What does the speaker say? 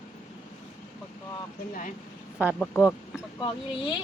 ประกอบ เป็นไง ฝาดบักกอก ประกอบอีหลี